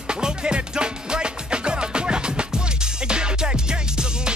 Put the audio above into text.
Locate it, don't break, and then I break and give it that gangster.